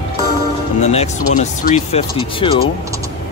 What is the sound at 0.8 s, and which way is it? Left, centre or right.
Speech, left.